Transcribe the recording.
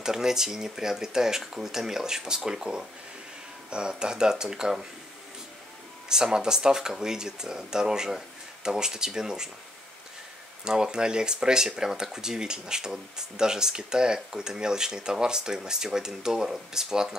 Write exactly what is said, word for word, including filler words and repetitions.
Интернете и не приобретаешь какую-то мелочь, поскольку э, тогда только сама доставка выйдет дороже того, что тебе нужно. Но вот на Алиэкспрессе прямо так удивительно, что вот даже с Китая какой-то мелочный товар стоимостью в один доллар вот бесплатно.